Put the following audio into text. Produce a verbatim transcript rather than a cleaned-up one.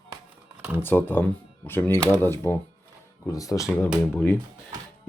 No co tam? Muszę mniej gadać, bo kurde, strasznie gardło mnie boli.